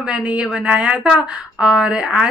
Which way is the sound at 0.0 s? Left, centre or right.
Centre.